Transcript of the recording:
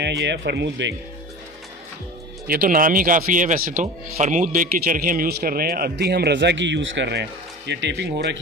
ये है फरमूद बेग, ये तो नाम ही काफ़ी है वैसे तो। फरमूद बेग की चरखी हम यूज़ कर रहे हैं, अद्धी हम रज़ा की यूज़ कर रहे हैं। ये टेपिंग हो रखी।